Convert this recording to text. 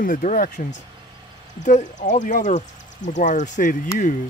In the directions, all the other Meguiar's say to use.